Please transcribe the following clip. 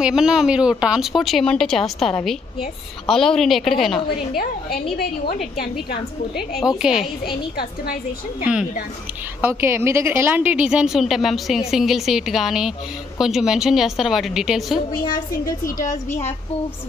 ఏమన్నా మీరు ట్రాన్స్పోర్ట్ చేయమంటే చేస్తారు అవి? Yes. All over India ఎక్కడికైనా? All over India, anywhere you want, it can be transported. Any size, any customization can be done. Okay, మీ దగ్గర ఎలాంటి డిజైన్స్ ఉంటాయి ma'am? Single seat కానీ కొంచెం మెన్షన్ చేస్తారా వాటి details? So we have single seaters, we have poufs,